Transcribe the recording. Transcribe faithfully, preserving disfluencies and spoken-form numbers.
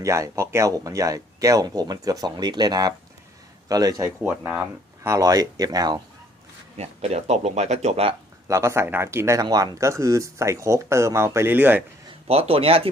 ใหญ่เพราะแก้วผมมันใหญ่ แก้วของผมมันเกือบ สอง ลิตรเลยนะครับ ก็เลยใช้ขวดน้ำ ห้าร้อย มล เนี่ยก็เดี๋ยวตบลงไปก็จบละ เราก็ใส่น้ำกินได้ทั้งวัน ก็คือใส่โค้กเติมมาไปเรื่อยๆ เพราะตัวเนี้ยที่